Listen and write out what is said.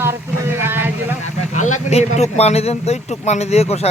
একটু পানি দেন তো, একটু পানি দিয়ে কষা।